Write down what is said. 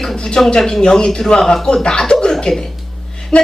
그 부정적인 영이 들어와 갖고 나도 그렇게 돼. 그러니까.